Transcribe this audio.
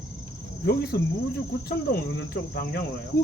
여기서 무주 구천동 어느 쪽 방향으로 가요?